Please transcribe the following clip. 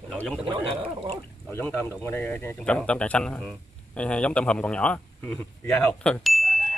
Đồ giống tôm, đồ giống tôm đụng ở đây. Tôm càng xanh. Ừ. Hay giống tôm hùm còn nhỏ. Ra không?